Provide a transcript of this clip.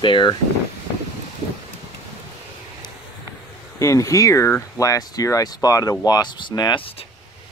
There. In here, last year, I spotted a wasp's nest.